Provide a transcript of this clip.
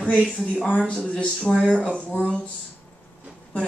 Prayed for the arms of the destroyer of worlds, but